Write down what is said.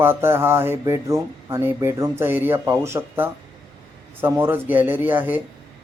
पाहताय, हा आहे बेडरूम आणि बेडरूमचा एरिया पाहू शकता. समोरच गॅलरी आहे.